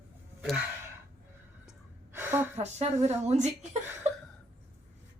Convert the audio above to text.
அப்பா, ஃப்ரெஷ்ஷாக இருக்குதுடா மூஞ்சி.